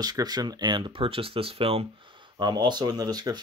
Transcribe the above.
Description and purchase this film. Also in the description.